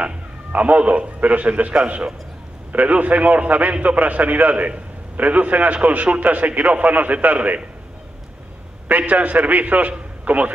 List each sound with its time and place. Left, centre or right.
0.0 s a man's voice: right
8.8 s a man's voice: right